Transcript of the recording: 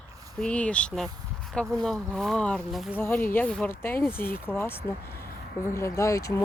Пишна, яка вона гарна. Взагалі, як гортензії класно виглядають.